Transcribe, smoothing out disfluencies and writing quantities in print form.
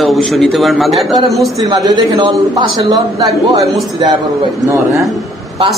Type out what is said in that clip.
অবশ্যই নিতে পারেন। মাদি একবারে মুস্তির মাঝে দেখেন, পাশের লট ডাকবো আর মুস্তি দেয়া পারবো ভাই। নর, হ্যাঁ।